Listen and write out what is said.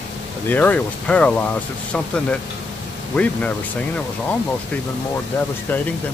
The area was paralyzed. It's something that we've never seen. It was almost even more devastating than